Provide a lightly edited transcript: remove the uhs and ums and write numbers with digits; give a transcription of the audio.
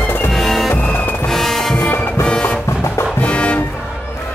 (no speech)